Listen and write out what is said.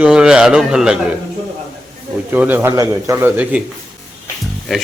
হলে আরো ভালো লাগবে, উঁচু হলে ভালো লাগবে। চলো দেখি।